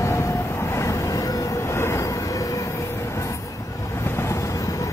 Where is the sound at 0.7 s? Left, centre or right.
Left.